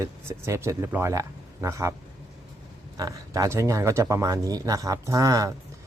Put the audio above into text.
เซฟเสร็จเรียบร้อยแล้วนะครับ การใช้งานก็จะประมาณนี้นะครับ ถ้า